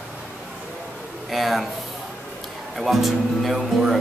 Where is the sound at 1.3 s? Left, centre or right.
Centre.